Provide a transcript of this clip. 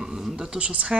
Do tušo.